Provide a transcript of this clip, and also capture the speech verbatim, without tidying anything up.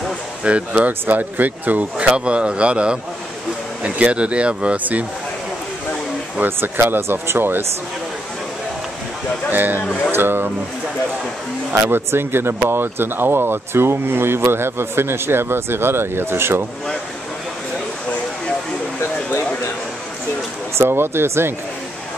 It works right quick to cover a rudder and get it airworthy with the colors of choice. And um, I would think in about an hour or two we will have a finished airworthy rudder here to show. So what do you think?